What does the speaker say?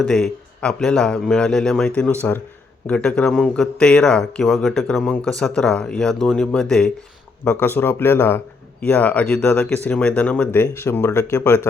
मध्ये आपल्याला मिळालेल्या माहितीनुसार गट क्रमांक 13 किंवा गट क्रमांक 17 या दोन्हीमध्ये बकासूर आपल्याला या अजितदादा केसरी मैदानामध्ये 100% पळताना.